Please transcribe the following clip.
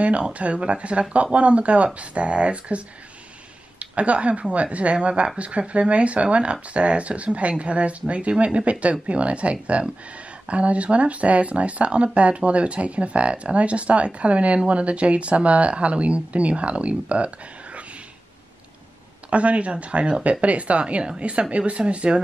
In October, like I said, I've got one on the go upstairs because I got home from work today and my back was crippling me, so I went upstairs, took some painkillers, and they do make me a bit dopey when I take them. And I just went upstairs and I sat on the bed while they were taking effect, and I just started colouring in one of the Jade Summer Halloween, the new Halloween book. I've only done a tiny little bit, but it was something to do. And